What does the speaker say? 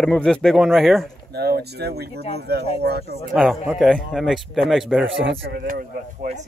To move this big one right here? No, instead we removed that whole rock over there. Oh, okay. That makes better sense. Over there was about twice.